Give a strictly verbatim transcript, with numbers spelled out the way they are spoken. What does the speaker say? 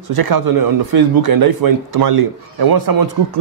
So check out on the, on the Facebook, and if you're in Tamale and want someone to cook.